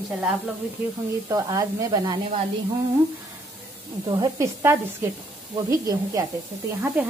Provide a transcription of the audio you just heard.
इंशाल्लाह आप लोग भी ठीक होंगी। तो आज मैं बनाने वाली हूँ जो है पिस्ता बिस्किट, वो भी गेहूं के आटे से। तो यहाँ पे।